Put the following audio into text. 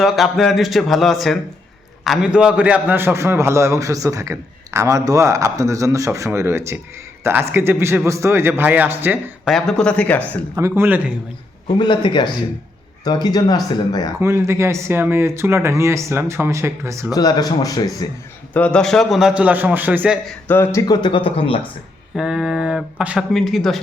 দর্শক, আপনারা নিশ্চয়ই ভালো আছেন। আমি দোয়া করি আপনারা সবসময় ভালো এবং সুস্থ থাকেন। আমার দোয়া আপনাদের জন্য সবসময় রয়েছে। তো আজকে যে বিষয়বস্তু, এই যে ভাই আসছে, ভাই আপনি কোথা থেকে আসছিলেন? আমি কুমিল্লা থেকে ভাই। কুমিল্লা থেকে আসছেন। তো কি জন্য আসছিলেন ভাইয়া? কুমিল্লা থেকে আসছি, আমি চুলাটা নিয়ে আসছিলাম, সমস্যা একটু হয়েছিল। চুলাটা সমস্যা হয়েছে। তো দর্শক, ওনার চুলার সমস্যা হয়েছে, তো ঠিক করতে কতক্ষণ লাগছে? 5-7 মিনিট কি 10।